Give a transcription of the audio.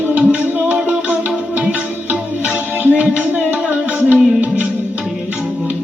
നിന്നോട് മന്ത്രിക്കും നിന്നെ ഞാൻ സ്നേഹിച്ചിടും.